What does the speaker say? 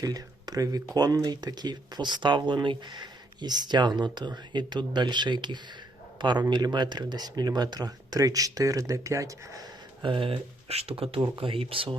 Привіконний такий поставлений і стягнуто. І тут далі яких пару міліметрів, десь міліметра 3-4, де 5, штукатурка гіпсова.